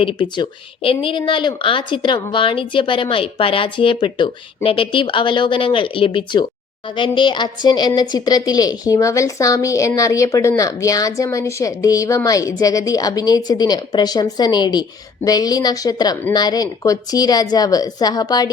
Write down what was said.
അവതരിപ്പിച്ചു. എന്നിരുന്നാലും ആ ചിത്രം വാണിജ്യപരമായി പരാജയപ്പെട്ടു, നെഗറ്റീവ് അവലോകനങ്ങൾ ലഭിച്ചു. മകന്റെ അച്ഛൻ എന്ന ചിത്രത്തിലെ ഹിമവൽ സാമി എന്നറിയപ്പെടുന്ന വ്യാജ മനുഷ്യ ദൈവമായി ജഗതി അഭിനയിച്ചതിന് പ്രശംസ നേടി. വെള്ളി നക്ഷത്രം, നരൻ, കൊച്ചി രാജാവ്, സഹപാഠി.